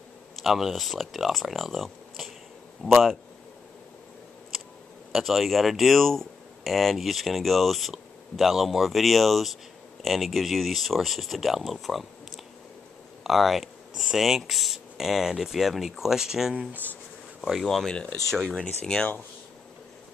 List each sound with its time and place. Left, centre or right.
0.4 s speech: centre
4.5 s a sound: centre
5.1 s speech: centre
13.2 s speech: centre